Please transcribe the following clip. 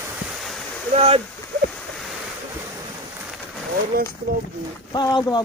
Ulan. Ağırlaştı lan bu. Tamam, aldım aldım.